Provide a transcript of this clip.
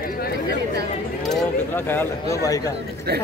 वो कितना ख्याल रखते हो भाई का।